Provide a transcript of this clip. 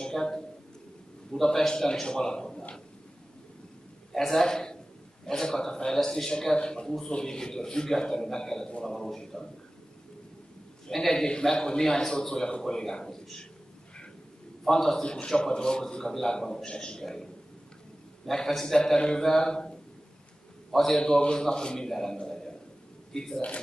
Budapesten és a Balatonnál. Ezeket a fejlesztéseket az úszó VB-től függetlenül meg kellett volna valósítanunk. És engedjék meg, hogy néhány szót szóljak a kollégákhoz is. Fantasztikus csapat dolgozik a világbajnokság sikerén. Megfeszített erővel azért dolgoznak, hogy minden rendben legyen. Itt szeretném.